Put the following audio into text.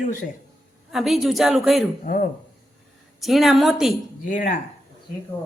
છે. આ બીજું ચાલુ કર્યું. હો. ઝીણા મોતી. ઝીણા ઝીકો.